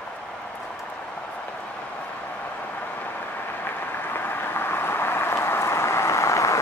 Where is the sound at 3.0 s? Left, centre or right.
Left.